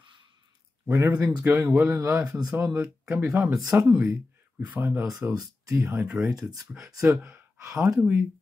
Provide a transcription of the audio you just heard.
When everything's going well in life and so on, that can be fine. But suddenly we find ourselves dehydrated. So how do we